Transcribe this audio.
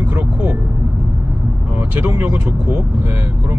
그렇고 제동력은 좋고, 예, 그런.